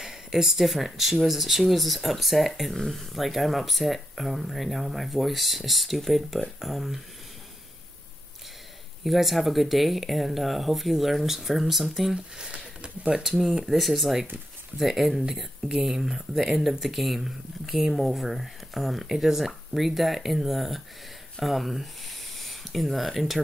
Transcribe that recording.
It's different. She was upset, and like I'm upset right now. My voice is stupid, but you guys have a good day, and hope you learned from something. But to me, this is like the end game, the end of the game, game over. It doesn't read that in the interpretation.